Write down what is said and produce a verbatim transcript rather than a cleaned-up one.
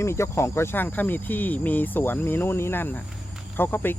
ไม่มีเจ้าของก็ช่าง ถ้ามีที่มีสวนมีนู่นนี่นั่นน่ะเขาก็ไป